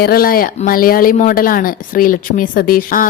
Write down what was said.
വൈറലായ മലയാളി മോഡലാണ് ശ്രീലക്ഷ്മി സതീഷ്.